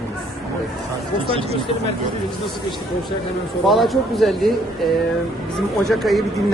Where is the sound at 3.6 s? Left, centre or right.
Centre.